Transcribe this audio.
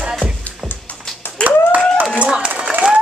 Mwah.